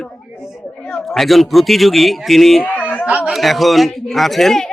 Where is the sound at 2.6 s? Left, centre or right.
Left.